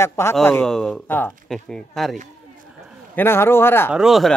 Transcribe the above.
පහක් වගේ. ඔව්. ආ. හරි. එහෙනම් හරෝහරා. හරෝහරා.